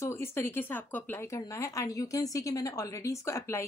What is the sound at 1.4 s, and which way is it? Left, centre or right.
A woman's voice, left.